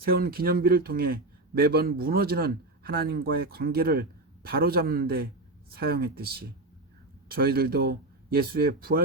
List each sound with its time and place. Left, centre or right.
0.0 s a man's voice: right